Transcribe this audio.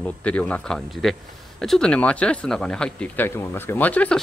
乗ってるような感じで、ちょっとね、待合室の中に入っていきたいと思いますけど、待合室は